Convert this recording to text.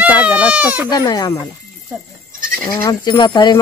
साधा रस्ता सुद्धा नाही आम्हाला. आमची म्हातारी.